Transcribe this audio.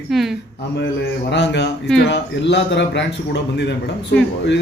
ಆಮೇಲೆ ವರಾಂಗ, ಈ ತರ ಎಲ್ಲಾ ತರ ಬ್ರ್ಯಾಂಡ್ಸ್ ಕೂಡ ಬಂದಿದೆ ಮೇಡಮ್. ಸೊ.